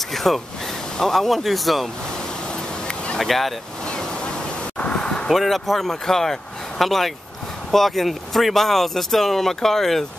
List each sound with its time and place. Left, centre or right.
0.1 s a sound: centre
0.9 s speech: centre
3.2 s speech: centre
3.8 s waves: centre
4.7 s a sound: centre
5.3 s speech: centre